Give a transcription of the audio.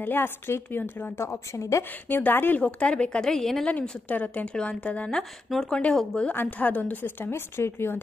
ಆ street view ಅಂತ ಹೇಳುವಂಥ ಆಪ್ಷನ್ ಇದೆ. ನೀವು ದಾರಿಯಲ್ಲಿ ಹೋಗ್ತಾ ಇರಬೇಕಾದ್ರೆ ಏನೆಲ್ಲ ನಿಮ್ಮ ಸುತ್ತ ಇರುತ್ತೆ ಅಂತ ಹೇಳುವಂಥದ್ದನ್ನು ನೋಡಿಕೊಂಡೇ ಹೋಗ್ಬೋದು. ಅಂತಹದೊಂದು ಸಿಸ್ಟಮೇ ಸ್ಟ್ರೀಟ್ ವ್ಯೂ ಅಂತ.